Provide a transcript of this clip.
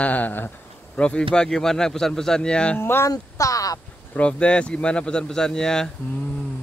Prof Iva gimana pesan-pesannya? Mantap. Prof Des gimana pesan-pesannya?